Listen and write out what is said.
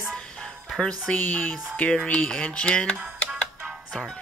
Percy Scary Engine. Sorry.